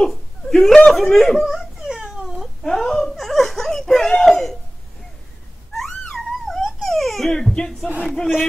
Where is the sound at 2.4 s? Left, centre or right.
Centre.